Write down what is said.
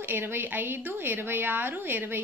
25, 26, 20.